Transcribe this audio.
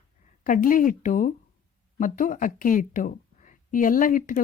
ಕಡಲೆ ಹಿಟ್ಟು ಮತ್ತು ಅಕ್ಕಿ ಹಿಟ್ಟು. ಈ ಎಲ್ಲ ಹಿಟ್ಟುಗಳ.